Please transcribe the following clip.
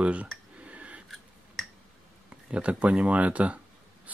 Же. Я так понимаю, это.